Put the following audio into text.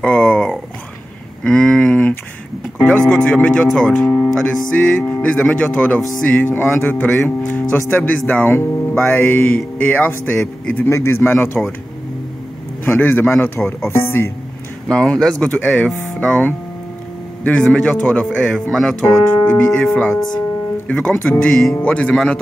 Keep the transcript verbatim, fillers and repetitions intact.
Oh, mm, just go to your major third. That is C. This is the major third of C. One, two, three. So step this down by a half step. It will make this minor third. This is the minor third of C. Now let's go to F. Now this is the major third of F. Minor third will be A flat. If you come to D, what is the minor